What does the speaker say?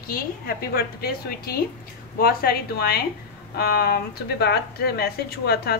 की happy birthday Sweety, बहुत सारी दुआएं। सुबह बात मैसेज हुआ था।